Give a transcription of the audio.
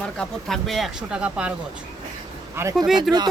আমার কাপড় থাকবে 100 টাকা পার গজ। আর খুবই দ্রুত।